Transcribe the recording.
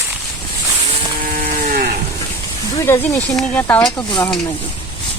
দুইটা জিনিসের নিগে তাও এত দূর হন নাকি।